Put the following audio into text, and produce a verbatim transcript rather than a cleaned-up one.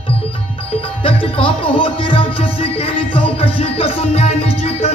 त्याची पाप होती राक्षसी, केली चौकशी कसून न्याय निश्चित.